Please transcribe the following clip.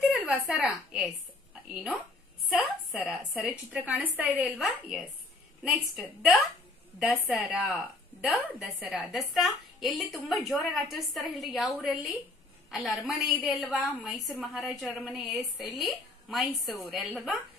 ಅಲ್ವಾ ಸರ? ಎಸ್, ಏನು ಸ ಸರ, ಸರ ಚಿತ್ರ ಕಾಣಿಸ್ತಾ ಇದೆ ಅಲ್ವಾ? Yes. Next the Dasara. The Dasara. Dasara ಎಲ್ಲಿ ತುಂಬಾ ಜೋರಾಗಿ ಆಚರಿಸ್ತಾರೆ ಹೇಳ್ರಿ? ಯಾವ ಊರಲ್ಲಿ? ಅಲ್ಲಿ ಅರಮನೆ ಇದೆ ಅಲ್ವಾ, ಮೈಸೂರು ಮಹಾರಾಜ ಅರಮನೆ. ಎಸ್, ಎಲ್ಲಿ? ಮೈಸೂರ್ ಅಲ್ವಾ?